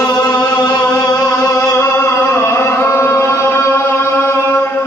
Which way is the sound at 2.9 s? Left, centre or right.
Left.